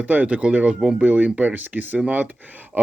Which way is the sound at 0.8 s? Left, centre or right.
Centre.